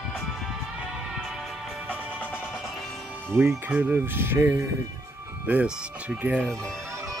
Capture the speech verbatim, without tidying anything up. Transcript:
We could have shared this together.